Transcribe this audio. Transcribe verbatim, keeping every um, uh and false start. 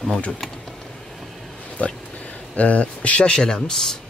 موجود. طيب آه الشاشة لمس.